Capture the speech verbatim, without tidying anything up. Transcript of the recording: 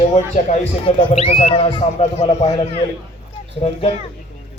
शेवटच्या काही सेकंदापर्यंत जाणारा हा सामना तुम्हाला पाहायला मिळेल. रंगत.